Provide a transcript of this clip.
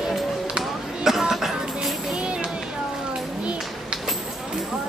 お仕事できるように。